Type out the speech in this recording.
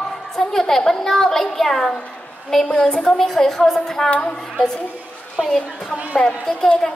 ฉันอยู่แต่บ้านนอกและอีกอย่าง ในเมืองฉันก็ไม่เคยเข้าสักครั้งเดี๋ยวฉันไปทำแบบเก๊ๆ